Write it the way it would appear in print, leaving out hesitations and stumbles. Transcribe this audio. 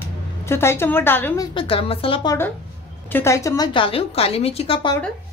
चौथाई चम्मच डाल रही हूँ मैं इसमें गरम मसाला पाउडर। चौथाई चम्मच डाल रही हूँ काली मिर्ची का पाउडर।